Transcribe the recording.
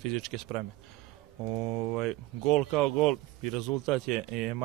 Fizičke spreme. Ovaj, gol kao gol i rezultat je.